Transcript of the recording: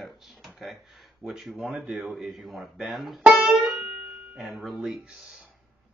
Notes, okay? What you want to do is you want to bend and release.